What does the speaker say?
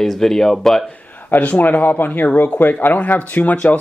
Video, but I just wanted to hop on here real quick. I don't have too much else.